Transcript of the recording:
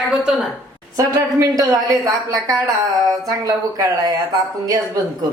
लागतो ना. 7-8 मिनिटं झालेत, आपला काढा चांगला उकळलाय. आता आपण गॅस बंद करू.